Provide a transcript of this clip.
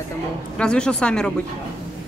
Разве що самі робити.